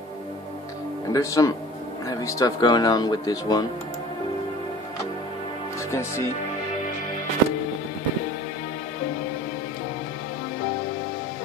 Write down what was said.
And there's some heavy stuff going on with this one, as you can see.